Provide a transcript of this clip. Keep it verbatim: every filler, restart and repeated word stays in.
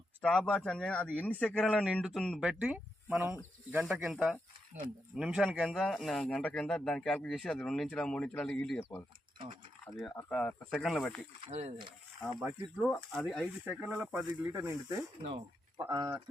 Stop watch అనేది అది ఎన్ని సెకండ్ల నిండుతుంది బట్టి మనం గంటకి ఎంత, నిమిషానికి ఎంత, న- గంటకి ఎంత దాన్ని క్యాల్కులేట్ చేసి అది రెండు ఇంచుల మూడు ఇంచుల ఈల్డ్ చెప్పాలి. అది ఒక సెకండ్ల బట్టి. అదే అదే. ఆ బకెట్లో అది ఐదు సెకండ్ల పది లీటర్ నిండితే నో. ఆ,